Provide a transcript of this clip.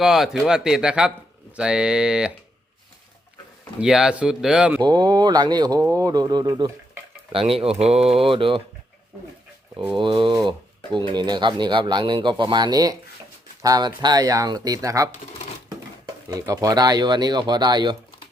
ก็ถือว่าติดนะครับ ใส่ เหยื่อสูตรเดิมโอ้หลังนี้โอ้โหดูดูดูดู หลังนี้โอ้โหดู โอ้กุ้งนี่นะครับนี่ครับ หลังหนึ่งก็ประมาณนี้ ถ้าอย่างติดนะครับ นี่ก็พอได้อยู่วันนี้ก็พอได้อยู่